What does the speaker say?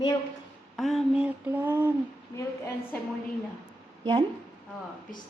Milk. Ah, milk lang. Milk and semolina. Yan? Oh.